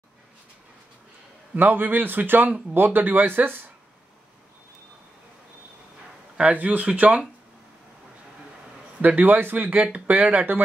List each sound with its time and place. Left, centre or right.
1.5 s speech: right
6.5 s speech: right
9.0 s speech: right